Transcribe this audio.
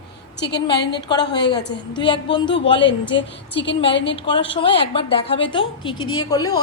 Chicken marinate করা হয়ে গেছে। দুই এক বন্ধু বলেন যে চিকেন ম্যারিনেট করার সময় একবার দেখাবে তো কী কী দিয়ে করলে।